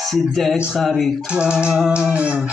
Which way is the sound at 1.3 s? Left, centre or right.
Centre.